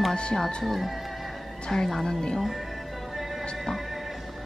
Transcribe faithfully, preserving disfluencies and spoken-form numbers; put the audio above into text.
맛이 아주 잘 나는데요. 맛있다.